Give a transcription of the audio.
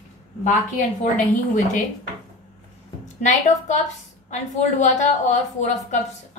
बाकी अनफोल्ड नहीं हुए थे। Night of cups unfold हुआ था और four of cups.